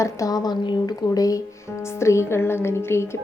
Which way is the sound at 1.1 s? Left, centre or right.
Left.